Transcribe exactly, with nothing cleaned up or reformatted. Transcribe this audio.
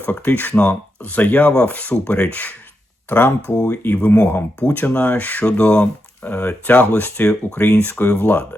Фактично заява всупереч Трампу і вимогам Путіна щодо е, тяглості української влади.